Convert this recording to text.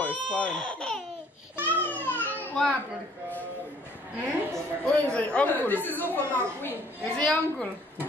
It's fine. What happened? Hmm? Who is it? Uncle? This is all for my queen. Is he uncle?